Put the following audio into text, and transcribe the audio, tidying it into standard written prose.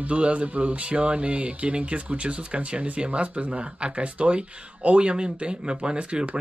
Dudas de producción, quieren que escuche sus canciones y demás, pues nada, acá estoy. Obviamente me pueden escribir por